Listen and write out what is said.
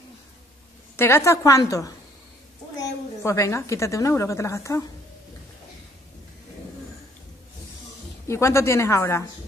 ¿Te gastas cuánto? Un euro. Pues venga, quítate un euro que te lo has gastado. ¿Y cuánto tienes ahora?